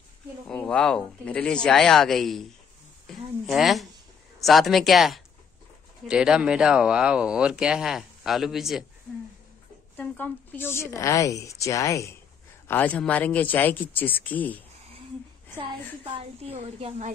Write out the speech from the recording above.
ओ वाह, मेरे लिए चाय आ गई है। साथ में क्या है? टेढ़ा मेढ़ा, वाह। और क्या है? आलू बीज। तुम कम पियोगे? चाय चाय, आज हम मारेंगे चाय की चुस्की। चाय की पार्टी हो रही है हमारी।